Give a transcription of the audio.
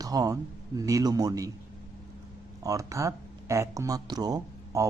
ধন নীলমণি, অর্থাৎ একমাত্র।